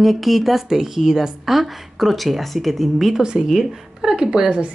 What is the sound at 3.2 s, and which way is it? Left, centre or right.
Speech, right.